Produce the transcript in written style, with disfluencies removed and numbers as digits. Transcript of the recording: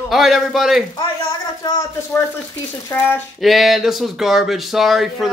All right, everybody. All right, y'all, I got to throw out this worthless piece of trash. Yeah, this was garbage. Sorry for